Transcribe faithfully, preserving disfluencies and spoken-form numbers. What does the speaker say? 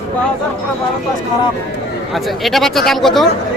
আচ্ছা, এটা বাচ্চার দাম কত?